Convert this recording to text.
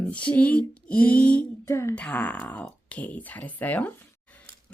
음식이다. 오케이, 잘했어요.